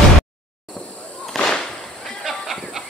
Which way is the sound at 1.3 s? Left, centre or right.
Centre.